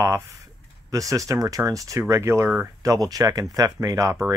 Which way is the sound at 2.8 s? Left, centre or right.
Right.